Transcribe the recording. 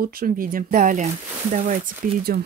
Лучшем виде. Далее давайте перейдем.